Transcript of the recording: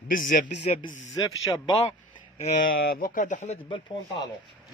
بزاف بزاف بزاف شابه. دوكا دخلت بالبونطالون.